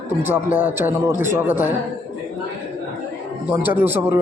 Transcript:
तुमचं आपल्या चॅनलवरती स्वागत आहे. 2-4 दिवसापूर्वी.